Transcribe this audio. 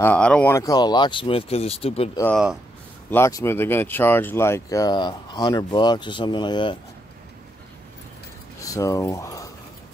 I don't want to call a locksmith because the stupid locksmith, they're going to charge like $100 or something like that. So.